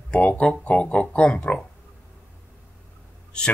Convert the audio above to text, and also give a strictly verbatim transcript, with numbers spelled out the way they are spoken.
Poco coco compro.